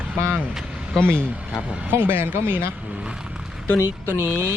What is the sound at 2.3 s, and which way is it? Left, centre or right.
Speech, right.